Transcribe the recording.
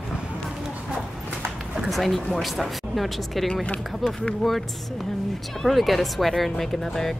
Because I need more stuff. No, just kidding. We have a couple of rewards and I'll probably get a sweater and make another